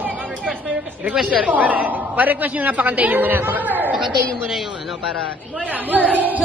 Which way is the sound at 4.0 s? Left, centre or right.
Centre.